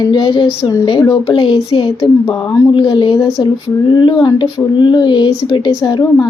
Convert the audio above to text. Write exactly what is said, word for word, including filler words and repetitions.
Enjoy చేస్తుండే. లోపల AC అయితే మామూలుగా లేదు అసలు. ఫుల్ అంటే ఫుల్ ఏసీ పెట్టేశారు. మా.